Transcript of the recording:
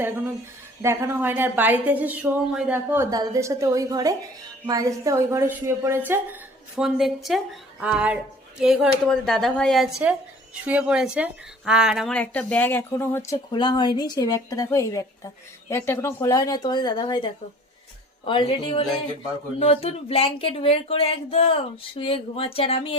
এখনো দেখানো হয়নি। আর বাড়িতে এসে সোম ওই দেখো দাদাদের সাথে ওই ঘরে, মায়েদের সাথে ওই ঘরে শুয়ে পড়েছে, ফোন দেখছে। আর এই ঘরে তোমাদের দাদা ভাই আছে, শুয়ে পড়েছে। আর আমার একটা ব্যাগ এখনো হচ্ছে খোলা হয়নি, সেই ব্যাগটা দেখো, এই ব্যাগটা এখনো খোলা হয়নি। আর তোমাদের দাদা ভাই দেখো অলরেডি মানে নতুন ব্ল্যাঙ্কেট বের করে একদম শুয়ে ঘুমাচ্ছে। আর আমি